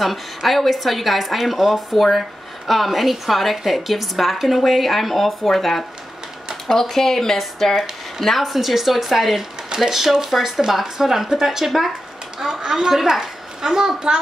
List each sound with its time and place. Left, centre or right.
0.0 s speech: centre
8.5 s a woman's voice: centre